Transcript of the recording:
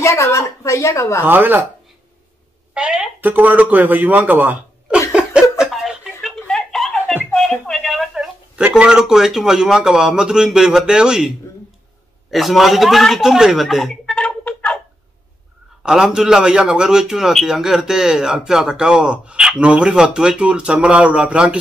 Fayyaa qaba, fayyaa qaba. Kaamila. Xiqqoo mana dhukkube fayyumaan qaba. Xiqqoo mana dhukkube jechuun fayyumaan qaba. Amma duruu hin beefadhee huyi. Isumaasi dubbisu jirtu hin beefadhee. Alhamdulillah, fayyaan qaba garuu jechuun ati hanga gartee alfiyaa takka nuuf rifattu jechuun san malaaluudha piraanki.